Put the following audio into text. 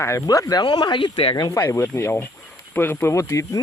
เบิดแล้วมาหากี่แตกยังไฟเบิดเหนียวเปิดก็เปิดบ่ติด